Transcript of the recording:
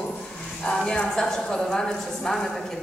A miałam zawsze hodowane przez mamę takie.